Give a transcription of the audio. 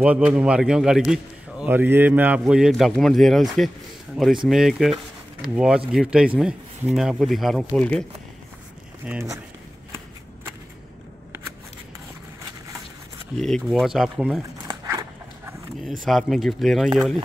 बहुत बहुत मुबारक हो गाड़ी की। और ये मैं आपको ये डॉक्यूमेंट दे रहा हूँ इसके, और इसमें एक वॉच गिफ्ट है, इसमें मैं आपको दिखा रहा हूँ खोल के। ये एक वॉच आपको मैं साथ में गिफ्ट दे रहा हूँ, ये वाली।